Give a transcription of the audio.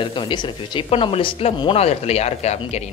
இருக்க வேண்டிய சில ஃபீச்சர். இப்போ நம்ம லிஸ்ட்டில் மூணாவது இடத்துல யாருக்கு அப்படின்னு கேட்டிங்கன்னா,